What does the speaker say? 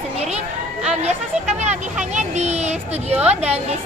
Sendiri, biasa sih kami latihannya di studio dan di